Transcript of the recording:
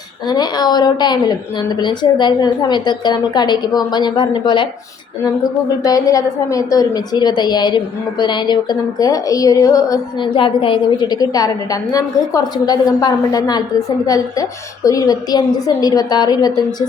അങ്ങനെ ഓരോ ടൈമിലും അതുപോലെ ചെറുതായിരുന്ന സമയത്തൊക്കെ നമ്മൾ കടയ്ക്ക് പോകുമ്പോൾ ഞാൻ പറഞ്ഞ പോലെ നമുക്ക് ഗൂഗിൾ പേ ഇല്ലാത്ത സമയത്ത് ഒരുമിച്ച് 25,000 30,000 രൂപയൊക്കെ നമുക്ക് ഈ ഒരു ജാതിക്കായൊക്കെ വിറ്റിട്ട് കിട്ടാറുണ്ട് കേട്ടോ. അന്ന് നമുക്ക് കുറച്ചും കൂടെ അധികം പറമ്പുണ്ട്. 40 സെൻറ്റ് സ്ഥലത്ത് ഒരു 25 സെൻറ്റ് 26 25.